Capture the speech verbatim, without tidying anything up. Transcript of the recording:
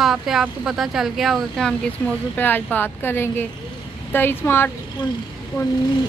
आपसे आपको पता चल गया होगा कि हम किस मौजू पे आज बात करेंगे। तेईस मार्च उन, उन।